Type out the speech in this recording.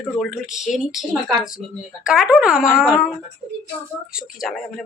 একটু role toll খেয়ে নি, খেয়ে নি। কাটো না মা, সখী জ্বালায় আমরা।